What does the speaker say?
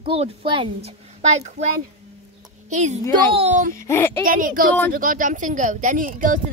Good friend. Like when he's dumb, then it goes to the goddamn singo, then it goes to